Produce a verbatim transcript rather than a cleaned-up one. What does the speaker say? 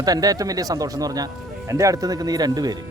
എന്റെ ഏറ്റവും വലിയ സന്തോഷം എന്ന് പറഞ്ഞാൽ എന്റെ അടുത്ത് നിൽക്കുന്ന ഈ രണ്ട് പേര്.